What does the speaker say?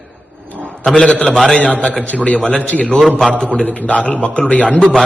தமிழகத்தில் பாரதிய ஜனதா கட்சியினுடைய வளர்ச்சி எல்லோரும் பார்த்துக் கொண்டிருக்கின்றார்கள். மக்களுடைய அன்பு.